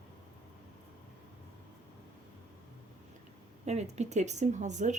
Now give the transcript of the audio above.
Evet, bir tepsim hazır.